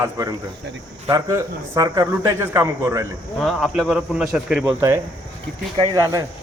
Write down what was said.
आजपर्यंत सारखं सरकार लुटायचेच काम करू राहिले. आपल्याबरोबर पुन्हा शेतकरी बोलताय. किती काही झालं.